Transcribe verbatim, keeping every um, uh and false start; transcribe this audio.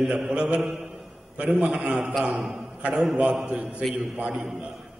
இந்த புலவர் பெருமகனார் தான் கடவுள் வாழ்த்து செய்யுள் பாடியுள்ளார்.